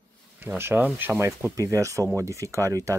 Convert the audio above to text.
Așa, și am mai făcut pe vers o modificare, uitați.